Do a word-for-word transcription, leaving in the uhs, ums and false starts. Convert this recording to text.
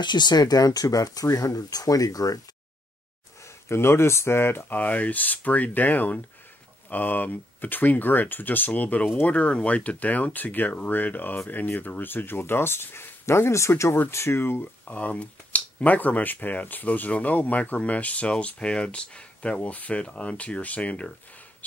Actually sanded down to about three hundred twenty grit. You'll notice that I sprayed down um, between grits with just a little bit of water and wiped it down to get rid of any of the residual dust. Now I'm going to switch over to um, micromesh pads. For those who don't know, micromesh sells pads that will fit onto your sander.